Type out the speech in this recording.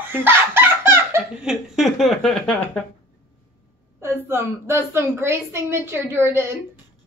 That's some great signature, Jordan.